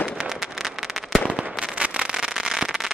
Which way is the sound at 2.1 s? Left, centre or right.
Centre.